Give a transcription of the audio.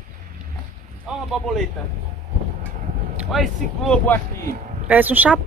Olha uma borboleta. Olha esse globo aqui. Parece um chapéu.